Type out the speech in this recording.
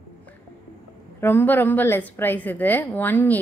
ரொம்ப ரொம்ப less price இது. 1.